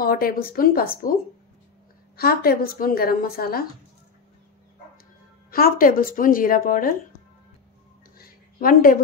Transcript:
పావు table spoon పసుపు, half table spoon garam masala, half table spoon jeera powder, 1 table.